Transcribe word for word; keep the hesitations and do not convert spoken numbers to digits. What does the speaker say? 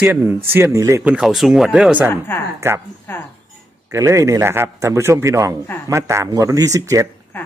ซียนเซียนนี่เลขเพิ่นเข้าสู่งวดเด้อว่าซั่น ค่ะ ครับ ค่ะ ก็เลยนี่แหละครับท่านผู้ชมพี่น้อง ค่ะ มาตามงวดวันที่ สิบเจ็ด ค่ะ